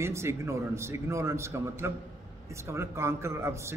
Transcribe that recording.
Means ignorance. Ignorance का मतलब, इसका मतलब conqueror of.